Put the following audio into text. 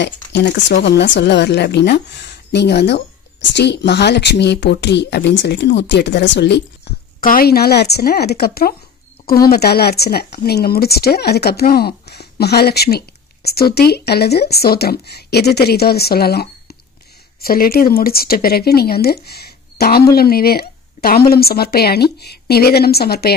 எனக்கு ஸ்லோகம்லாம் சொல்ல வரல அப்படின்னா நீங்கள் வந்து ஸ்ரீ மகாலட்சுமியை போற்றி அப்படின்னு சொல்லிட்டு 108 தடவை சொல்லி காயினால் அர்ச்சனை, அதுக்கப்புறம் குங்குமத்தால் அர்ச்சனை நீங்கள் முடிச்சுட்டு அதுக்கப்புறம் மகாலட்சுமி ஸ்துதி அல்லது ஸ்தோத்திரம் எது தெரியுதோ அதை சொல்லலாம். சொல்லிட்டு இது முடிச்சிட்ட பிறகு நீங்கள் வந்து தாம்பூலம் சமர்ப்பயாணி, நிவேதனம் சமர்ப்பயாணி.